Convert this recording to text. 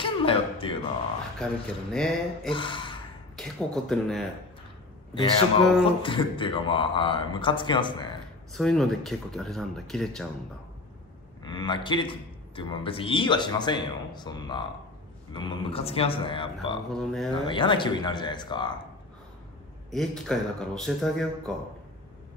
けんなよっていうな。わかるけどね。え、結構怒ってるね。いや、まあ怒ってるっていうか、まあ、はい、ムカつきますね。そういうので結構あれなんだ、切れちゃうんだ。うん、まあ切れてっても別にいいはしませんよ、そんな。でもムカつきますね、やっぱ。なるほどね。なんか嫌な気分になるじゃないですか。いい機会だから教えてあげようか。